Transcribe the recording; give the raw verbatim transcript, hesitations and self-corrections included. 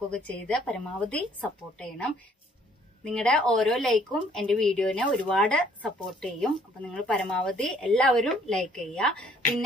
ഒക്കെ ചെയ്ത് പരമാവധി സപ്പോർട്ട് ചെയ്യണം. നിങ്ങളുടെ ഓരോ ലൈക്കും എന്റെ വീഡിയോനെ ഒരുപാട് സപ്പോർട്ട് ചെയ്യും. അപ്പൊ നിങ്ങൾ പരമാവധി എല്ലാവരും ലൈക്ക് ചെയ്യുക. പിന്നെ.